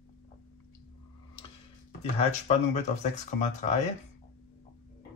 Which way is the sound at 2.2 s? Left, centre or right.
Left.